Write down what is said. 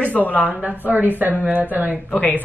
So long. That's already 7 minutes and I, okay,